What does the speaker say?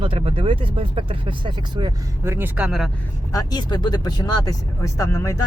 Треба дивитись, бо інспектор все фіксує, верніш камера. А іспит буде починатись ось там на майдані.